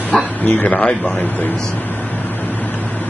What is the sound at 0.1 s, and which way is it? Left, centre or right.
Speech, left.